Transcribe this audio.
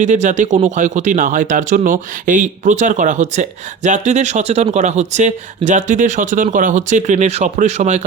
যাতে কোনো ক্ষয়ক্ষতি না হয় তার জন্য এই প্রচার করা হচ্ছে। যাত্রীদের সচেতন করা হচ্ছে। ট্রেনের সফরের সময়।